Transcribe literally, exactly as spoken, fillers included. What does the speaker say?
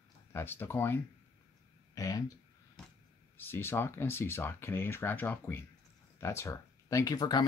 That's the coin. And Seasock and Seasock, Canadian Scratch Off Queen. That's her. Thank you for coming.